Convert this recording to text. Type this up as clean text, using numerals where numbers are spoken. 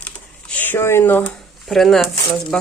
Щойно принесла з